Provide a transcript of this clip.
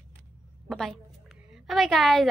Bye bye. Bye bye guys.